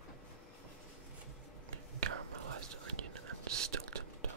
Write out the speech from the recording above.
Caramelized onion and Stilton.